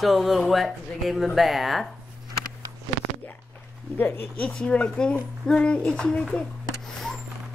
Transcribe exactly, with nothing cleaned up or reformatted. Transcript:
Still a little wet because I gave him a bath. What you got? You got your itchy right there? You got a little itchy right there?